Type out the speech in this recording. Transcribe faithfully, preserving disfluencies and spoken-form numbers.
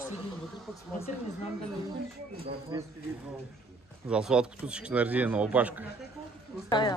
За сладкото всички нареди на опашка.